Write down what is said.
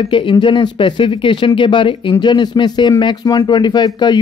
के engine and specification के बारे। इंजन इसमें सेम मैक्स 125 का।